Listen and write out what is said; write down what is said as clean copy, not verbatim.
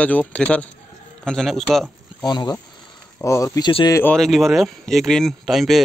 जो thresher function है उसका ऑन होगा। और पीछे से और एक लीवर है, एक ग्रेन टाइम पे।